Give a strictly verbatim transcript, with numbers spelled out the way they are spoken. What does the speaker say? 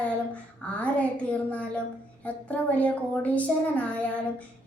ആരായി തീർന്നാലും, എത്ര വലിയ കോടീശ്വരനായാലും.